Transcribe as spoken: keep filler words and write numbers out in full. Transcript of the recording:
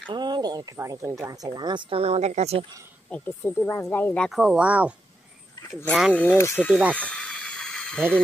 And এরপরে কিন্তু আছে লাস্ট ওয়ান আমাদের কাছে একটি city bus guys. দেখো, wow, brand new city bus, very.